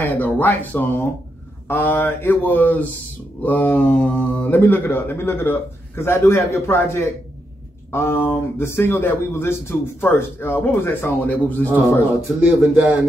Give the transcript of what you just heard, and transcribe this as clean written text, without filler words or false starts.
Had the right song. It was, let me look it up. Let me look it up. Because I do have your project. The single that we was listening to first. What was that song that we was listening to first? To Live and Die in